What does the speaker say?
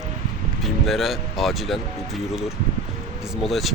BİM'lere acilen bu duyurulur. Biz molaya.